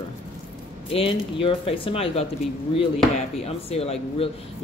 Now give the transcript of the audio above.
In your face. Somebody's about to be really happy. I'm serious, like real.